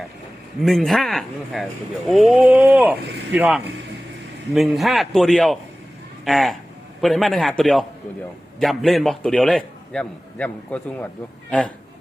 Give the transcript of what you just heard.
15 15ตัวเดียว โอ้ พี่น้อง15ตัวเดียว เพื่อนให้มา15ตัวเดียว ตัวเดียว ย้ำเล่นบ่ตัวเดียวเลย ย่ำย่ำก็สูงวัดอยู่ เออ